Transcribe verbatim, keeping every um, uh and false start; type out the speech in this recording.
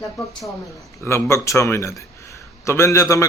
લગભગ છ મહિનાથી. લગભગ છ મહિનાથી. તો બેન, જે તમે